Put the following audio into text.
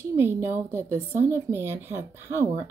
Ye may know that the Son of Man hath power.